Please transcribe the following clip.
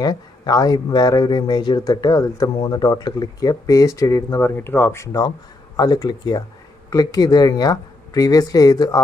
ആ വേറെ ഒരു ഇമേജ് എടുത്തിട്ട് അതിലത്തെ 3 ഡോട്ടിൽ ക്ലിക്ക് ചെയ്യുക, പേസ്റ്റ് എഡിറ്റ് എന്ന് പറഞ്ഞിട്ടൊരു ഓപ്ഷൻ ഉണ്ടാവും, അതിൽ ക്ലിക്ക് ചെയ്യുക. ക്ലിക്ക് ചെയ്ത് കഴിഞ്ഞാൽ പ്രീവിയസ്ലി ഏത് ആ